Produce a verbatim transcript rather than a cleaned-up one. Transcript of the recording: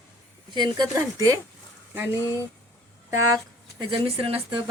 शेणखत घालते आणि ताक ह्याचं मिश्रण असतं.